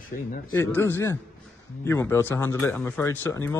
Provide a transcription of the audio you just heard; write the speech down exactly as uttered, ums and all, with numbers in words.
Machine, that's It does, yeah. You won't be able to handle it, I'm afraid, so anymore.